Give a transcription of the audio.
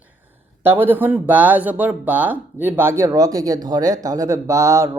তারপর দেখুন বা জবর বা, যদি বাগে রকে গিয়ে ধরে তাহলে হবে বা র।